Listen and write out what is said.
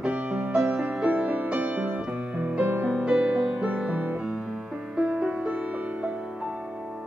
(no speech)